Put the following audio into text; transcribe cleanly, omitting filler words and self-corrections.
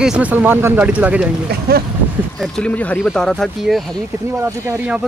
इसमें सलमान खान गाड़ी चला के जाएंगे। एक्चुअली मुझे हरी बता रहा था कि ये हरी कितनी बार आ चुके हैं हरी यहाँ पर?